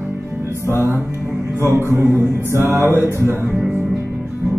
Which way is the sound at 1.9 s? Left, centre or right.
Right.